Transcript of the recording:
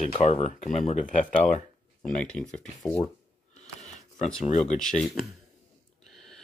Carver commemorative half dollar from 1954. Front's in real good shape.